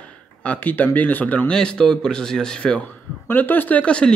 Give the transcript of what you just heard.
Aquí también le soltaron esto y por eso ha sido así feo. Bueno, todo esto de acá se